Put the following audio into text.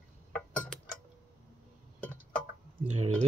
There it